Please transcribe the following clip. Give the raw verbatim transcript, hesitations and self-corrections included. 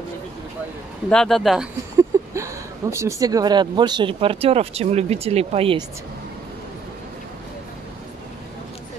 Да-да-да. В общем, все говорят, больше репортеров, чем любителей поесть.